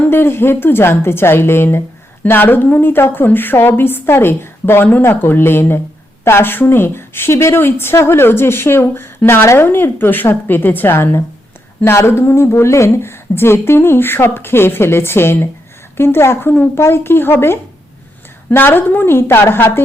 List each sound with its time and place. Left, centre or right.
0.0 s a woman's voice: left